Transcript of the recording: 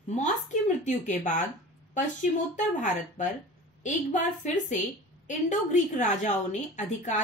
Moss की मृत्यु के बाद पश्चिमोत्तर भारत पर एक बार फिर से इंडो ग्रीक राजाओं ने अधिकार।